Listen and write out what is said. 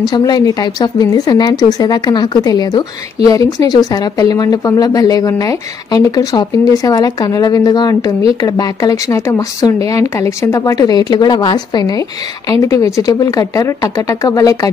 ప్రపంచంలో ఇన్ని types of bindis ఉన్నాయని చూసేదాకా నాకు తెలియదు. ఇయర్ రింగ్స్ ని చూసారా, పెళ్లి మండపంలో భలేగా ఉన్నాయి. అండ్ ఇక్కడ షాపింగ్ చేసే వాళ్ళకి కనుల విందుగా ఉంటుంది. ఇక్కడ బ్యాగ్ కలెక్షన్ అయితే మస్తు ఉండే. అండ్ కలెక్షన్ తో పాటు రేట్లు కూడా వాసిపోయినాయి. అండ్ ఇది వెజిటేబుల్ కట్టర్, టక్క టక్క భలే కట్.